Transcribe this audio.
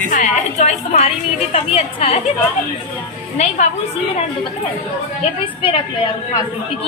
Choice तुम्हारी नहीं थी तभी अच्छा है। नहीं बाबू, इसी में रहने दो, पता है ये तो इस पे रख लो यार उठा के, क्योंकि।